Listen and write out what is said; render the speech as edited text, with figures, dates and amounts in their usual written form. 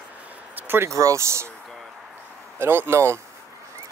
It's pretty gross. I don't know.